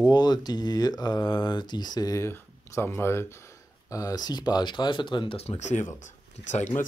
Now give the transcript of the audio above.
Die diese, sagen wir mal, sichtbare Streife drin, dass man gesehen wird. Die zeigen wir jetzt.